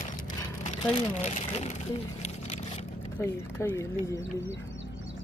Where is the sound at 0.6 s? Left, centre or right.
Left.